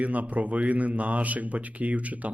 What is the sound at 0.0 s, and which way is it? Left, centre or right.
Speech, right.